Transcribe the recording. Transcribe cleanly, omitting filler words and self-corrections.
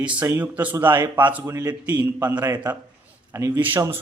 ही संयुक्तसुद्धा आहे, 5 गुणिले 3 15 येतात आणि विषम.